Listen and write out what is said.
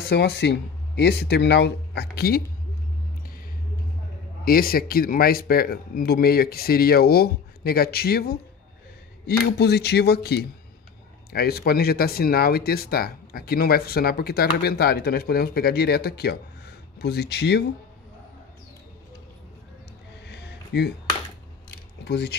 Assim, esse terminal aqui, esse aqui mais perto do meio aqui seria o negativo e o positivo aqui. Aí você pode injetar sinal e testar. Aqui não vai funcionar porque tá arrebentado, então nós podemos pegar direto aqui, ó, positivo e positivo.